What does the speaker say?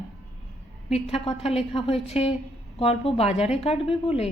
মিথ্যা কথা লেখা হয়েছে গল্প বাজারে কাটবে বলে।